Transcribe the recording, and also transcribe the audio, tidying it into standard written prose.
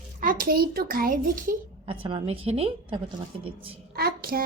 আচ্ছা, একটু খাই দেখি। আচ্ছা মা, মেখে নিই, তারপর তোমাকে দিচ্ছি। আচ্ছা।